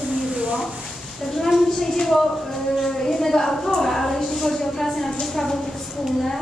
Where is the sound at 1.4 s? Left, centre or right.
Centre.